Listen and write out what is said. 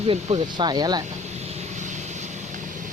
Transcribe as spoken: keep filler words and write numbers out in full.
เป็นเปิดใส่อะแหละ